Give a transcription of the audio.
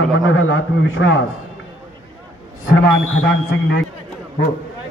मनोबल, आत्मविश्वास श्रीमान खजान सिंह ने।